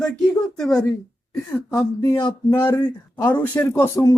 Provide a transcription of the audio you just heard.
কি করতে পারি? আপনি আপনার আরশের কসম।